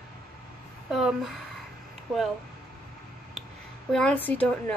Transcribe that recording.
Well, we honestly don't know.